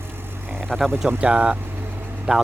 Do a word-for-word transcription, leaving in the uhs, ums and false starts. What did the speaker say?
ถ้าท่านผู้ชมจะ ดาว